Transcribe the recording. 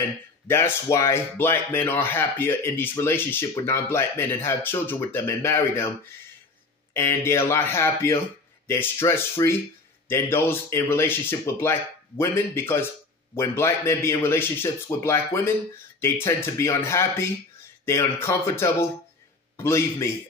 And that's why black men are happier in these relationships with non-black men and have children with them and marry them. And they're a lot happier. They're stress-free than those in relationship with black women, because when black men be in relationships with black women, they tend to be unhappy. They're uncomfortable. Believe me.